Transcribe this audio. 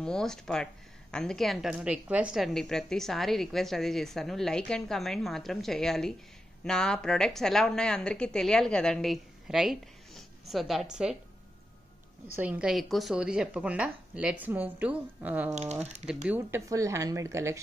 Most part. అందుకే అంటాను, request అండి, ప్రతిసారి రిక్వెస్ట్ అదే చేస్తాను, like and comment మాత్రం చేయాలి. నా ప్రొడక్ట్స్ ఎలా ఉన్నాయో అందరికీ తెలియాలి కదండి, right? So that's it. So ఇంకా ఎక్కువ సోది చెప్పకుండా let's move to the beautiful handmade collection.